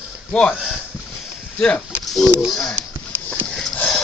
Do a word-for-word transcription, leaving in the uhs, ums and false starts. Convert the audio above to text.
One, two, all right.